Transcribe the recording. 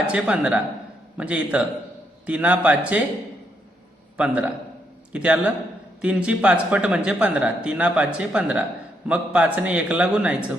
पाचे 15, म्हणजे इथं तीना पाचे 15. किती आलं? तीनची पाचपट म्हणजे 15. तीना पाचे 15. मग पाचने एकला गुणायचं.